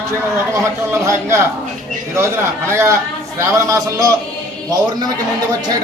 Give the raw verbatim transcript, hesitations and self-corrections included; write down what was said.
వ్రత మహోత్సవంలో భాగంగా ఈ రోజున అనగా శ్రావణ మాసంలో పౌర్ణమికి ముందు వచ్చే.